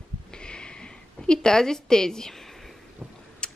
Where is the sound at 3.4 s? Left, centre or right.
Centre.